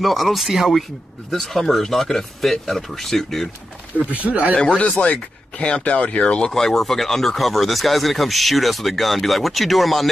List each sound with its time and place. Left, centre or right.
0.0 s speech: centre
4.1 s speech: right
4.6 s speech: left
6.5 s speech: centre